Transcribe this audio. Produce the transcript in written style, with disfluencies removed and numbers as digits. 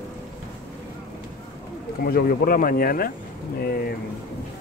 Como llovió por la mañana,